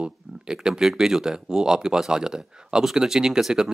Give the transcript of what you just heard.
एक template page होता है वो आपके पास आ जाता है। अब उसके अंदर चेंजिंग कैसे करनी।